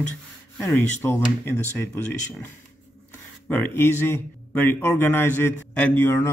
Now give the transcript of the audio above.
And reinstall them in the same position. Very easy, very organized, and you are not